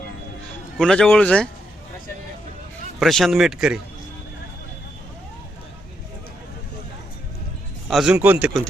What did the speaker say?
कुणाच्या ओळख आहे? प्रशांत मेटकरी. अजून कोणते कोणते?